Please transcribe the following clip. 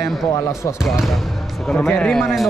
Tempo alla sua squadra. Secondo perché me rimanendo